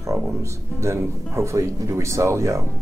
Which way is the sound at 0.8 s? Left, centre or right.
Right.